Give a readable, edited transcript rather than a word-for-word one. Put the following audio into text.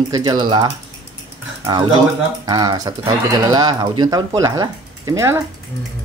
Kerja lelah. Ujung 1 tahun kerja lelah, ujung tahun polah lah. Macam ya lah.